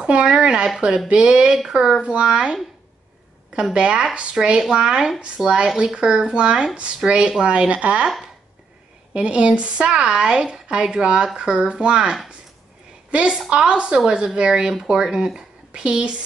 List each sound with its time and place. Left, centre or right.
0.0 s speech: right
3.7 s a woman's voice: centre
9.1 s a woman's voice: right